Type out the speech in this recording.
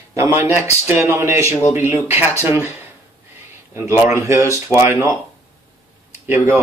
Now my next nomination will be Luke Catton and Lauren Hurst. Why not? Here we go.